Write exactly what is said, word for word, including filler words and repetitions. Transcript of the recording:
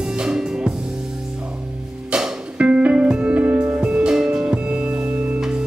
(no speech)